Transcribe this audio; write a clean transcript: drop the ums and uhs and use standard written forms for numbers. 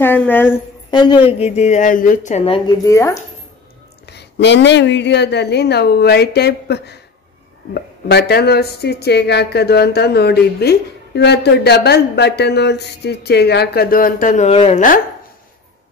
Channel. ಎಲ್ಲರೂ ಹೇಗಿದ್ದೀರಾ? ಎಲ್ಲರೂ ಚೆನ್ನಾಗಿದ್ದೀರಾ? ನಿನ್ನೆ ವಿಡಿಯೋದಲ್ಲಿ ನಾವು Y type button hole stitch ಹೇಗೆ ಹಾಕೋದು ಅಂತ ನೋಡಿದ್ವಿ. ಇವತ್ತು double button hole stitch ಹೇಗೆ ಹಾಕೋದು ಅಂತ ನೋಡೋಣ.